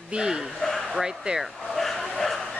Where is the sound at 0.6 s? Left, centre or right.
Centre.